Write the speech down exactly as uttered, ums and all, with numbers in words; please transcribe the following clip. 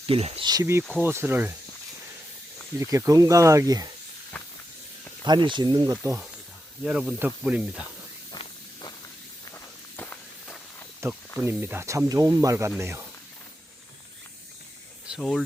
길 십이 코스를 이렇게 건강하게 다닐 수 있는 것도 여러분 덕분입니다. 덕분입니다. 참 좋은 말 같네요. 서울.